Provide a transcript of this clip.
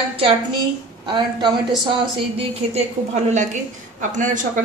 চাটনি আর tomato sauce এই দিয়ে খেতে খুব ভালো লাগে। আপনারা সকালে।